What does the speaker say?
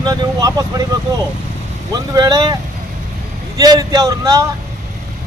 ನೀವು ವಾಪಸ್ ಪಡಿಬೇಕು. ಒಂದು ವೇಳೆ ಇದೇ ರೀತಿ ಅವ್ರನ್ನ.